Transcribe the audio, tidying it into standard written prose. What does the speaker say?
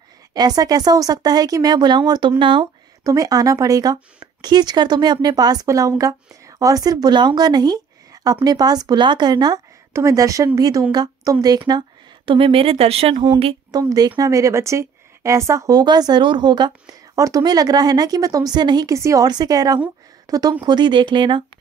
ऐसा कैसा हो सकता है कि मैं बुलाऊं और तुम ना आओ? तुम्हें आना पड़ेगा। खींच कर तुम्हें अपने पास बुलाऊंगा, और सिर्फ बुलाऊंगा नहीं, अपने पास बुला करना तुम्हें दर्शन भी दूंगा। तुम देखना, तुम्हें मेरे दर्शन होंगे, तुम देखना मेरे बच्चे, ऐसा होगा, ज़रूर होगा। और तुम्हें लग रहा है ना कि मैं तुमसे नहीं किसी और से कह रहा हूँ, तो तुम खुद ही देख लेना।